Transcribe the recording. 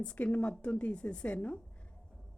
Skin మొత్తం తీసేసాను.